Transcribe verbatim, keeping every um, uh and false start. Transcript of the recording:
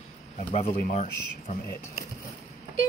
I have Reveille Marsh from It.